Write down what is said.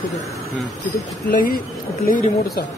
तिथे कुठलंही रिमोटचा.